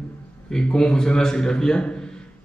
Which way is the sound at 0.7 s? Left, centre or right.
Centre.